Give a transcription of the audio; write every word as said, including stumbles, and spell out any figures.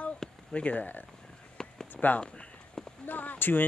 Look at that. It's about two inches.